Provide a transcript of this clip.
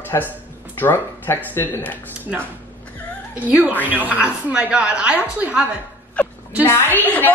Drunk texted an ex? No. You, I know have. My God, I actually haven't. Just Maddie.